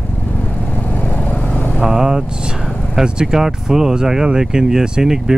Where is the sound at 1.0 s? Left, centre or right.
Left.